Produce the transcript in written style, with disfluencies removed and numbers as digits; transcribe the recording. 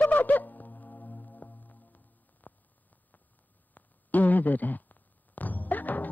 மாட்டேன். எழுதுறேன்.